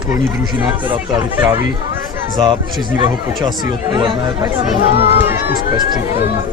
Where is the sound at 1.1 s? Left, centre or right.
Centre.